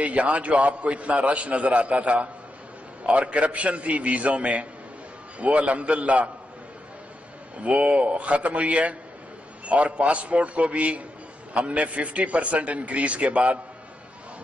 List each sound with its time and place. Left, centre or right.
0.0 s a man's voice: right
7.6 s a man's voice: right